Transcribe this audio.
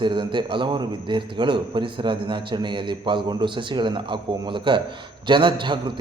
ಸೇರಿದಂತೆ ಹಲವಾರು ವಿದ್ಯಾರ್ಥಿಗಳು ಪರಿಸರ ದಿನಾಚರಣೆಯಲ್ಲಿ ಪಾಲ್ಗೊಂಡು ಸಸಿಗಳನ್ನು ಹಾಕುವ ಮೂಲಕ ಜನಜಾಗೃತಿ.